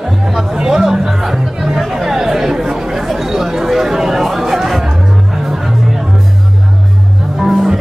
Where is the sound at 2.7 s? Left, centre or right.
Centre.